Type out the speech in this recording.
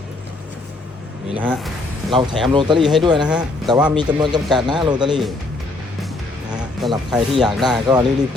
นี่นะฮะ เราแถมโรตารี่ให้ด้วยนะฮะ แต่ว่ามีจำนวนจำกัดนะโรตารี่ นะฮะสำหรับใครที่อยากได้ก็รีบๆ